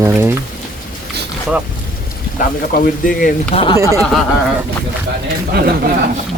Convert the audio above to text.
Rin. Sarap. Dami ka pa weldingin.